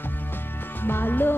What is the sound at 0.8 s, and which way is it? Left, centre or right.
Music, left.